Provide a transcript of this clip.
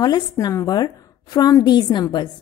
Smallest number from these numbers.